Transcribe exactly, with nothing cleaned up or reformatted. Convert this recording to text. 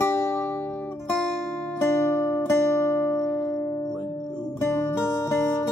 When you're one of the few.